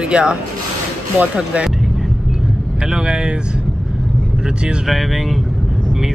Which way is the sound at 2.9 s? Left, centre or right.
Right.